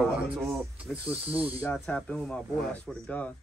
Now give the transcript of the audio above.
Mix with Smooth. You gotta tap in with my boy, I swear to God.